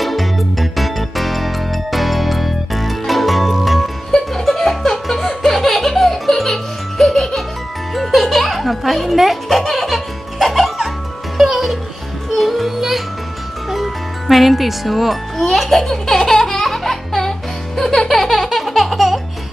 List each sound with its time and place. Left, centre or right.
0.0 s music: centre
15.5 s laughter: centre
16.5 s music: centre